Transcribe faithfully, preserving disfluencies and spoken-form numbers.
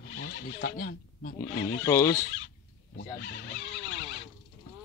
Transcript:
Litaknya. Mm-mm, terus.